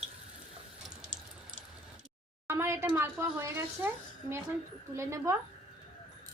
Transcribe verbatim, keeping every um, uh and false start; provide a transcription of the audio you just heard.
আমার এটা মালপোয়া হয়ে গেছে, আমি এখন তুলে নেব।